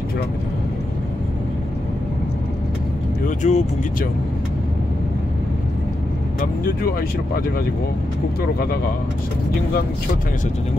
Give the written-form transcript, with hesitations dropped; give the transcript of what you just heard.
진출합니다. 여주 분기점 남여주 IC로 빠져가지고 국도로 가다가 섬진강 초탕에서 저녁.